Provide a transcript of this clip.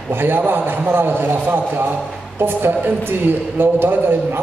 Waxyaabaha dhexmaraya khilaafaadka ah, qofka intii loogu talagalay.